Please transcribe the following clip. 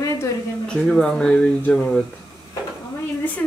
Meyve doğrayacağım. Çünkü ben meyve yiyeceğim, evet. Ama yine.